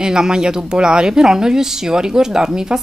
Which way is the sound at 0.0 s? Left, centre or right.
Centre.